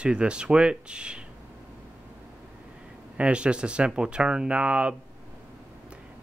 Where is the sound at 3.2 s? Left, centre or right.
Centre.